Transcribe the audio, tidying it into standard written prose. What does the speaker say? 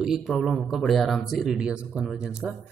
तो एक प्रॉब्लम आपका बड़े आराम से radius of convergence का।